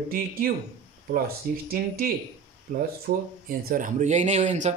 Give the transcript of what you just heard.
T cube plus 16 t plus 4। Answer हाम्रो यही नै हो एन्सर।